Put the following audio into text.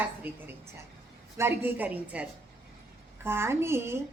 శాస్త్రీకరించారు, వర్గీకరించారు. కానీ